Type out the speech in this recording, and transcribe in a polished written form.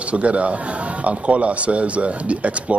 Together and call ourselves the Explorer.